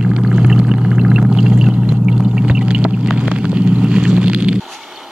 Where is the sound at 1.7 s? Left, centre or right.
Right.